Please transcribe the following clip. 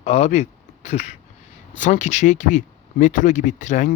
Abi tır. Sanki şey gibi, metro gibi, tren.